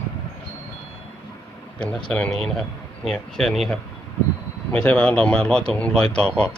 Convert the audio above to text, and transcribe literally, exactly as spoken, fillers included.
เป็นลักษณะนี้นะครับ เนี่ยแค่นี้ครับ ไม่ใช่ว่าเรามาลอดตรงรอยต่อขอบ